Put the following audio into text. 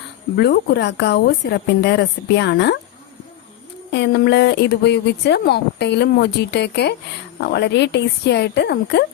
Blue കുറാക്കാവോ സിറപ്പിന്റെ റെസിപ്പിയാണ്. നമ്മൾ ഇതുപയോഗിച്ച് മോക്ടെയിലും മൊജിറ്റോയൊക്കെ വളരെ ടേസ്റ്റി ആയിട്ട് നമുക്ക്